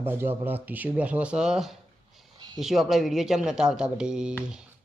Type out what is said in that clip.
બાજુ આપણો કિશુ બેઠો છે. કિશુ, આપણા વિડીયો ચમ નતા આવતા બધી?